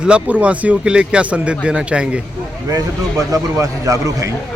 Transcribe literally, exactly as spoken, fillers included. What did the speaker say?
बदलापुर वासियों के लिए क्या संदेश देना चाहेंगे? वैसे तो बदलापुर वासी जागरूक हैं।